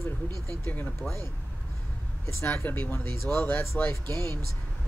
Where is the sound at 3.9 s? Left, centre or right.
Left.